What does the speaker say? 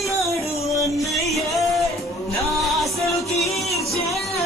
నాడు అన్నయ్యే నా ఆశలు తీర్చే.